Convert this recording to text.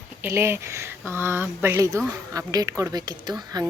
ಎಲೆ ಬಳ್ಳಿದು ಅಪ್ಡೇಟ್ ಕೊಡಬೇಕಿತ್ತು.